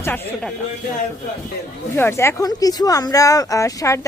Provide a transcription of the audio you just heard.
400 টাকা। ভিউয়ার্স, এখন কিছু আমরা শার্ট।